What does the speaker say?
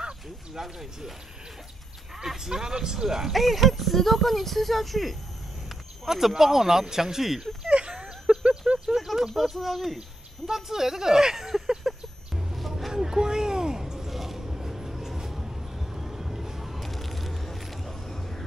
连纸他都跟你吃啊？哎，纸他都吃啊！哎，他纸都跟你吃下去。他整包我拿抢去，这个整包吃下去，很大只哎，这个。很乖耶。